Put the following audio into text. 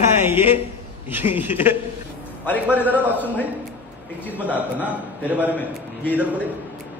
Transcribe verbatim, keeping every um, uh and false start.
है ये, ये। और एक बार इधर बात सुन भाई, एक चीज बताता ना तेरे बारे में, ये इधर को देख।